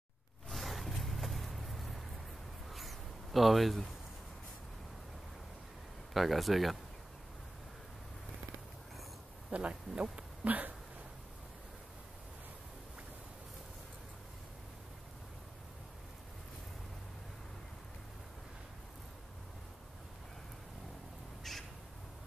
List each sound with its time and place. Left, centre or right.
0.5 s a sound: centre
6.1 s speech: centre
9.5 s speech: right
21.5 s crow: centre